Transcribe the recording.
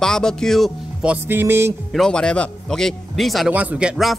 Barbecue, for steaming, you know, whatever. Okay, these are the ones to get. Rough.